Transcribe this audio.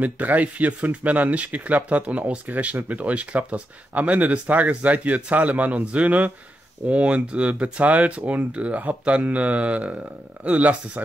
Mit 3, 4, 5 Männern nicht geklappt hat und ausgerechnet mit euch klappt das. Am Ende des Tages seid ihr Zahlemann und Söhne und bezahlt und habt dann, lasst es einfach.